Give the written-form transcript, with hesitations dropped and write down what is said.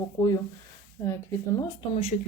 Провокую квітонос, тому що